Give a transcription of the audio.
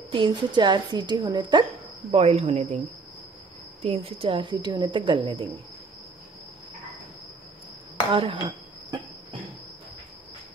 3 से 4 सीटी होने तक बॉईल होने देंगे। 3 से 4 सीटी होने तक गलने देंगे। और हाँ।